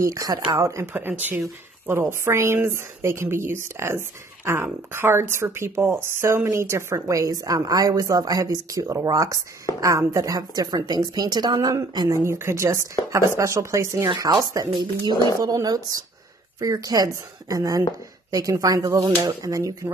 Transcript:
Cut out and put into little frames. They can be used as cards for people. So many different ways. I always love, I have these cute little rocks that have different things painted on them. And then you could just have a special place in your house that maybe you leave little notes for your kids, and then they can find the little note, and then you can